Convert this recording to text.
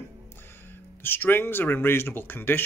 The strings are in reasonable condition.